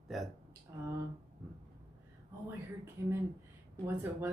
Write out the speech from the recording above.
That Oh, I heard Kim and what's it?